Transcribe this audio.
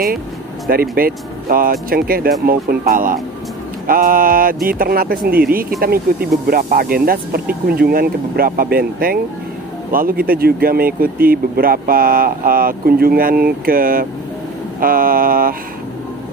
Dari cengkeh maupun pala. Di Ternate sendiri kita mengikuti beberapa agenda seperti kunjungan ke beberapa benteng, lalu kita juga mengikuti beberapa kunjungan ke